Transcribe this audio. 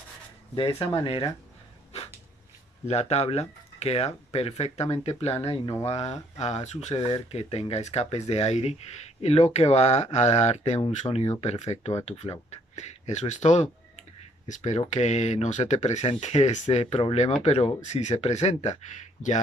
De esa manera la tabla queda perfectamente plana y no va a suceder que tenga escapes de aire, lo que va a darte un sonido perfecto a tu flauta. Eso es todo. Espero que no se te presente este problema, pero si se presenta, ya.